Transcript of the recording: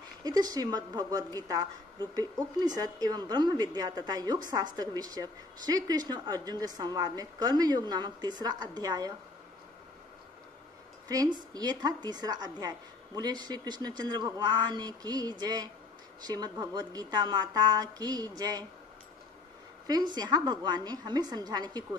इति श्रीमद् भगवद गीता रूपी उपनिषद एवं ब्रह्म विद्या तथा योग शास्त्र विषयक श्री कृष्ण अर्जुन के संवाद में कर्म योग नामक तीसरा अध्याय। फ्रेंड्स, ये था तीसरा अध्याय। बोले श्री कृष्ण चंद्र भगवान की जय, श्रीमद् भगवद गीता माता की जय। फ्रेंड्स, यहाँ भगवान ने हमें समझाने की कोशिश।